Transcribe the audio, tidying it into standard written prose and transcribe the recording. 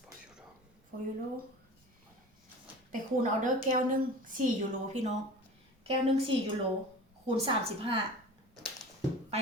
4 ยูโร ไปคูณเอาเด้อ แก้วนึง 4 ยูโรพี่น้อง แก้วนึง 4 ยูโร คูณ 35 ไป